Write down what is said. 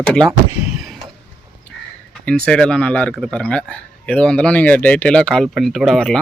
பார்த்துக்கலாம். இன்சைடெல்லாம் நல்லா இருக்குது பாருங்கள். எதுவாக இருந்தாலும் நீங்கள் டீட்டெயிலாக கால் பண்ணிட்டு கூட வரலாம்.